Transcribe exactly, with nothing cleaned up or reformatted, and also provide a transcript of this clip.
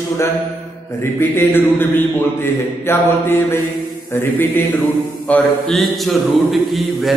Student? Repeated root भी बोलते हैं। क्या बोलते हैं भाई? Repeated root. और ईच रूट की।